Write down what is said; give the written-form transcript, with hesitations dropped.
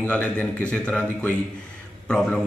والے دن کسے طرح دی کوئی پرابلم۔